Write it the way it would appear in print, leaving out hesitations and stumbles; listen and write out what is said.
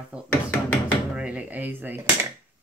I thought this one was really easy.